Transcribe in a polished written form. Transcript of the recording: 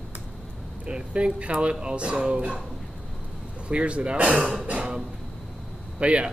And I think palette also clears it out. But yeah,